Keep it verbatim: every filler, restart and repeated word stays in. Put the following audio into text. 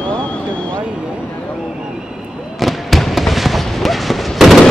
Oh, qué guay, ¿eh?